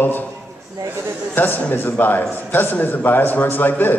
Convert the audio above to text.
Pessimism bias. Pessimism bias works like this.